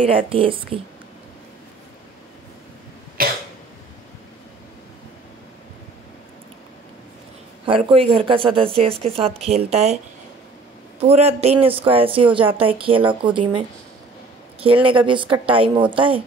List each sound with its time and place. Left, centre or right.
0.3 s speech: right
3.2 s cough: right
7.6 s speech: right
11.0 s speech: right